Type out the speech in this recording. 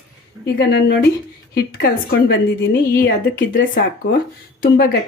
ಈಗ ನಾನು ನೋಡಿ ಹಿಟ್ಟು ಕಲಿಸ್ಕೊಂಡು ಬಂದಿದ್ದೀನಿ. ಈ ಅದಕ್ಕಿದ್ರೆ ಸಾಕು, ತುಂಬ ಗಟ್ಟಿ.